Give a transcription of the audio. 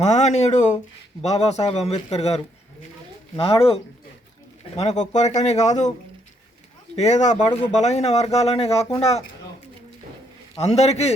మహనీయుడు బాబాసాహెబ్ అంబేద్కర్ గారు నాడు మనకొక్కరికనే కాదు, పేద బడుగు బలహీన వర్గాలనే కాకుండా అందరికీ.